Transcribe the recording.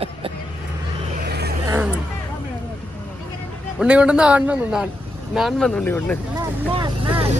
ഉണ്ണി കൊണ്ട് നാൻ വന്നു, നാൻ വന്നു ഉണ്ണി കൊണ്ട്.